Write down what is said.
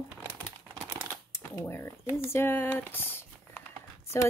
Where is it? So